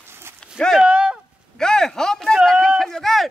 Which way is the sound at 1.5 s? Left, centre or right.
Centre.